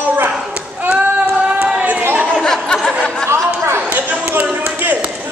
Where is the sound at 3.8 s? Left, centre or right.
Right.